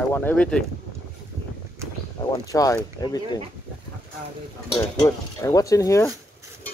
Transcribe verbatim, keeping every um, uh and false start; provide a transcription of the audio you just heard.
I want everything. I want chai, everything. Yeah, good. And what's in here?